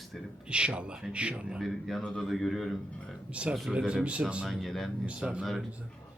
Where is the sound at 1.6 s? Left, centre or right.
Centre.